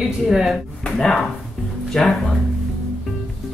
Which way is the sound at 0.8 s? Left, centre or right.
Centre.